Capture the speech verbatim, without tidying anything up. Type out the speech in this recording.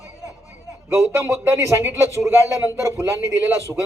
गौतम बुद्धांनी सांगितलं, चुरगाळल्यानंतर फुलांनी दिलेला सुगंध.